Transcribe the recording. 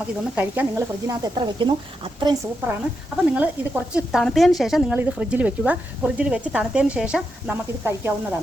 ഇതൊന്ന് കഴിക്കാം. നിങ്ങൾ ഫ്രിഡ്ജിനകത്ത് എത്ര വെക്കുന്നു അത്രയും സൂപ്പറാണ്. അപ്പോൾ നിങ്ങൾ ഇത് കുറച്ച് തണുത്തതിന് ശേഷം നിങ്ങളിത് ഫ്രിഡ്ജിൽ വെക്കുക. ഫ്രിഡ്ജിൽ വെച്ച് തണുത്തതിന് ശേഷം നമുക്കിത് കഴിക്കാവുന്നതാണ്.